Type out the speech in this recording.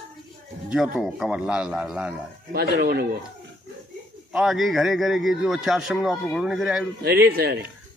जो तो कंवर लार लार लार लार। पाछो रवानो हुओ। आ गई घरे घरे गई, जो 4 समय आपरो घोड़ो नहीं घरे आयो। अरे सर।